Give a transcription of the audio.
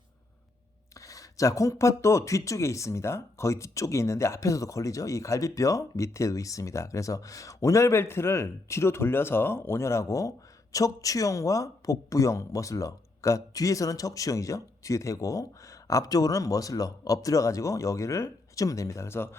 자, 콩팥도 뒤쪽에 있습니다. 거의 뒤쪽에 있는데 앞에서도 걸리죠. 이 갈비뼈 밑에도 있습니다. 그래서 온열 벨트를 뒤로 돌려서 온열하고 척추용과 복부용 머슬러. 그러니까 뒤에서는 척추용이죠. 뒤에 대고 앞쪽으로는 머슬러 엎드려 가지고 여기를 해주면 됩니다. 그래서